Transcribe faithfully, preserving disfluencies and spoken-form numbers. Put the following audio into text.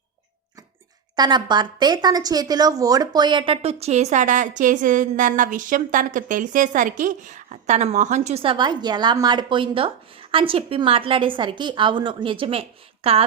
తన భర్తే తన చేతిలో ఓడిపోయేటట్టు చేశాడా చేసిందన్న విషయం తనకు తెలిసేసరికి తన మొహం చూసావా ఎలా మాడిపోయిందో అని చెప్పి మాట్లాడేసరికి, అవును నిజమే. కా.